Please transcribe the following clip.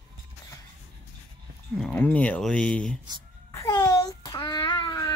Oh, Millie.